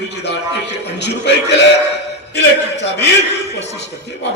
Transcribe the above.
दर 180 रुपये केले, इलेक्ट्रिकचा बिल 35% वाढ.